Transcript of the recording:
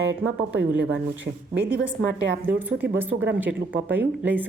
ડાયટમાં પપૈયું લેવાનું છે. 2 દિવસ માટે આપ 150થી 200 ગ્રામ જેટલું પપૈયું લઈ.